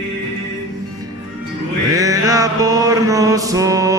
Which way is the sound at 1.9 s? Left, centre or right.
Centre.